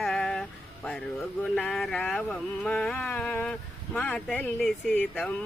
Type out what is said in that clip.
పరుగున రావమ్మ మా తల్లి సీతమ్మ.